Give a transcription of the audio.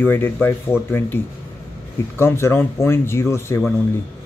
Divided by 420, it comes around 0.07 only.